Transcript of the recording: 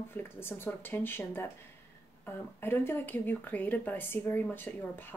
Conflict, there's some sort of tension that I don't feel like you've created, but I see very much that you're a part.